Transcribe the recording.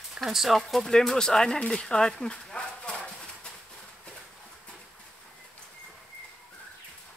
Kannst du auch problemlos einhändig reiten. Ja, ich weiß.